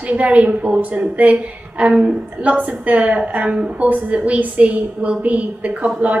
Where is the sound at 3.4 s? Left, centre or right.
Centre.